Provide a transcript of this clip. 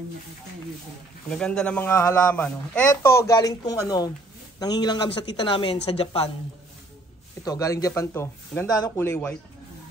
Ang gaganda ng mga halaman, no? Eto, galing tong ano, nanghingi lang kami sa tita namin sa Japan. Ito, galing Japan to. Ang ganda, no? Kulay white.